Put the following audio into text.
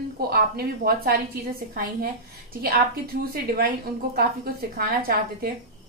को आपने भी बहुत सारी चीजें सिखाई हैं, ठीक है। आपके थ्रू से डिवाइन उनको काफी कुछ सिखाना चाहते थे।